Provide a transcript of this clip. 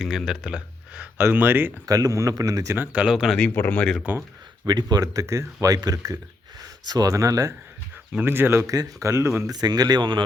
இந்த இடத்துல. அது மாதிரி கல் முன்ன பின்ன இருந்துச்சுன்னா கலவைக்கான அதிகம் போடுற மாதிரி இருக்கும், வெடி போகிறதுக்கு வாய்ப்பு இருக்குது. ஸோ அதனால் முடிஞ்ச அளவுக்கு கல் வந்து செங்கல்லே வாங்கினா.